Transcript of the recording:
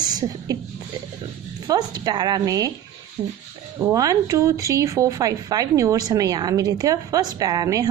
First para में 1 2 3 4 5 5 new words हमें यहाँ मिले थे और फर्स्ट पैरा में।